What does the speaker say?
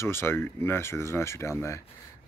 There's also nursery, there's a nursery down there.